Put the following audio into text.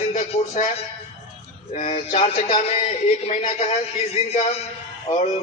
दिन का कोर्स है। चार चक्का में 1 महीना का है, 30 दिन का, और।